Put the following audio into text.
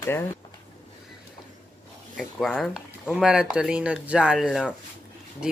È qua un barattolino giallo di